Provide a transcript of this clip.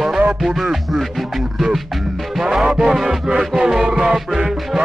Para ponerse color rapé. Para ponerse color rapé.